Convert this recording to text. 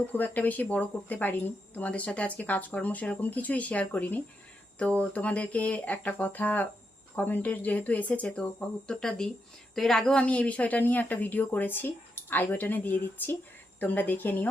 খুব একটা বেশি বড় করতে পারিনি, তোমাদের সাথে আজকে কাজকর্ম সেরকম কিছুই শেয়ার করিনি। তো তোমাদেরকে একটা কথা কমেন্টের যেহেতু এসেছে তো উত্তরটা দিই। তো এর আগেও আমি এই বিষয়টা নিয়ে একটা ভিডিও করেছি, আই বাটনে দিয়ে দিচ্ছি, তোমরা দেখে নিও।